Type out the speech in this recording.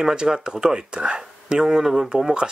間違ったことは言ってない。日本語の文法もおかし